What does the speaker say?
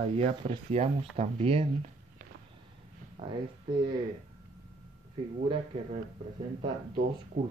Ahí apreciamos también a esta figura que representa dos culturas.